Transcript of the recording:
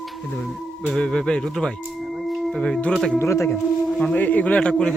এই তো ভাই, ভাই, ভাই, ভাই, রুদ্র ভাই, ভাই, ভাই, দূরে থাকেন, দূরে থাকেন, কারণ এগুলো অ্যাটাক করে।